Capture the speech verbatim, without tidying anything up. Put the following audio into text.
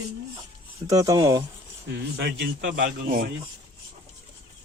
Ito, tamo oh. Mm, virgin pa, bagong Oh. oh.